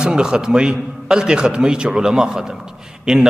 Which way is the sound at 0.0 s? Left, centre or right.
Centre.